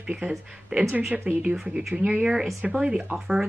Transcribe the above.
Because the internship that you do for your junior year is typically the offer.